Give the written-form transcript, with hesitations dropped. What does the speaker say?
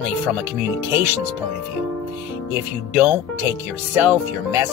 From a communications point of view, if you don't take yourself, your message,